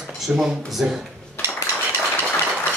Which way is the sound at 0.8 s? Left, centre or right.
Centre.